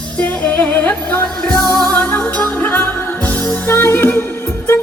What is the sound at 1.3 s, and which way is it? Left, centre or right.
Music, centre.